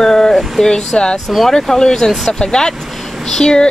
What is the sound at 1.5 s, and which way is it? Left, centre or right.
Speech, centre.